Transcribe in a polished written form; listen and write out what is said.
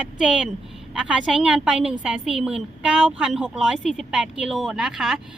ดเจนนะคะ ใช้งานไป 149,648 กิโลนะคะ